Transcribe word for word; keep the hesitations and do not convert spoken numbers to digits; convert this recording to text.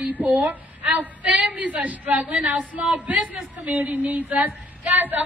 Poor. Our families are struggling. Our small business community needs us. Guys, the